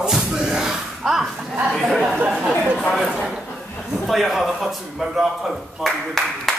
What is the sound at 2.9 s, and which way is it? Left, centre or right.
Speech, centre.